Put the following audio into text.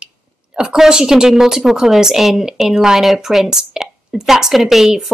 Of course, you can do multiple colours in Linoprint. That's going to be